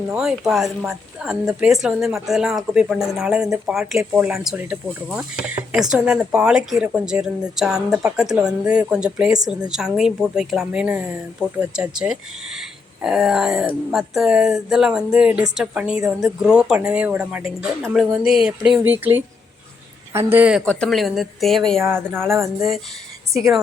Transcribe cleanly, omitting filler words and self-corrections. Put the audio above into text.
இப்போ அது அந்த பிளேஸில் வந்து மற்றதெல்லாம் ஆக்குப்பை பண்ணதுனால வந்து பாட்லேயே போடலான்னு சொல்லிட்டு போட்டிருக்கோம். நெக்ஸ்ட் வந்து அந்த பாலக்கீரை கொஞ்சம் இருந்துச்சா, அந்த பக்கத்தில் வந்து கொஞ்சம் பிளேஸ் இருந்துச்சு, அங்கேயும் போட்டு வைக்கலாமேன்னு போட்டு வச்சாச்சு. மற்ற இதெல்லாம் வந்து டிஸ்டர்ப் பண்ணி இதை வந்து க்ரோ பண்ணவே விட மாட்டேங்குது. நம்மளுக்கு வந்து எப்படியும் வீக்லி வந்து கொத்தமல்லி வந்து தேவையா, அதனால வந்து சீக்கிரம்.